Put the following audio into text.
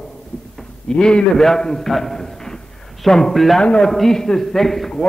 i hele verdenshandel, som blander disse seks.